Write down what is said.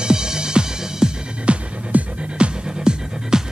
(no speech)